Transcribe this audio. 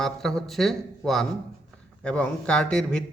মাত্রা হচ্ছে 1 এবং কার্টের ভিত্তি।